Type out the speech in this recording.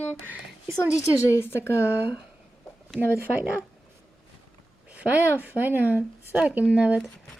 I sądzicie, że jest taka nawet fajna? Fajna, fajna, całkiem nawet.